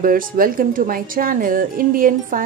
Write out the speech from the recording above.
Welcome to my channel Indian.